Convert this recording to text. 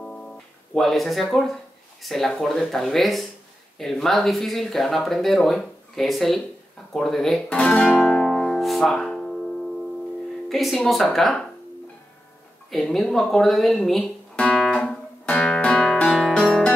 ¿Cuál es ese acorde? Es el acorde tal vez el más difícil que van a aprender hoy, que es el acorde de Fa. ¿Qué hicimos acá? El mismo acorde del Mi.